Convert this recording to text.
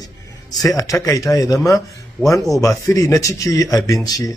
Sai a takaita ya zama 1 over 3 na ciki abinci.